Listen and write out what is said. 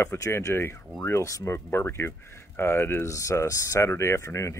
With J&J Real Smoke Barbecue. It is Saturday afternoon.